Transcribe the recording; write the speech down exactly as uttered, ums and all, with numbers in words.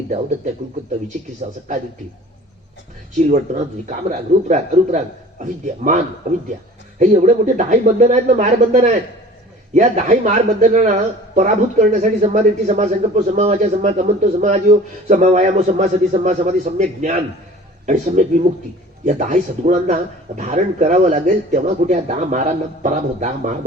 औद्धत्य, कुलकृत्य, विचिकित्सा, सक्कायदिट्ठी, शीलवट, तुझी कामराग, रूपराग, अरूपराग, अविद्या, मान, अविद्या, हे एवढे मोठे दहाही बंधन आहेत ना, मार बंधन आहेत. या दहाही मार बंधनांना पराभूत करण्यासाठी सम्मादिट्ठी, सम्मा संकल्प, सम्मा वाचा, सम्मा कमंतो, सम्मा आजीव, सम्मा वायामो, सम्मा सती, सम्मा समाधी, सम्यक ज्ञान आणि सम्यक विमुक्ती या दहाही सद्गुणांना धारण करावं लागेल. तेव्हा कुठे या दहा मारांना पराभव, दहा मार.